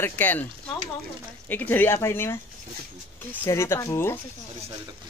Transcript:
Ken. Mau, mau. Ini dari apa ini, Mas? Dari tebu. Sari-sari tebu.